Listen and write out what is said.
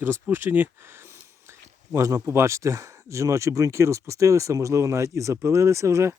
Розпущені. Можна побачити, жіночі бруньки розпустилися, можливо, навіть і запилилися вже.